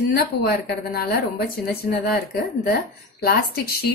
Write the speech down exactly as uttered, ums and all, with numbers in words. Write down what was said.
சின்ன பூவா இருக்கிறதுனால ரொம்ப சின்ன சின்னதா இருக்கு. இந்த பிளாஸ்டிக் ஷீட்.